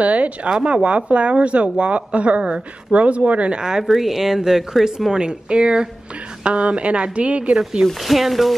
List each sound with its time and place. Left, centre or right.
0.0 s speech: right
0.6 s speech: right
3.8 s speech: centre; by 7.5 s right
7.8 s speech: centre